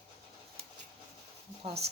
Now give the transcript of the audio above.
Parce.